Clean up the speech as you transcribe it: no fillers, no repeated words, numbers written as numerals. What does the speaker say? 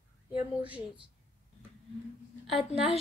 ему жизнь. Однажды.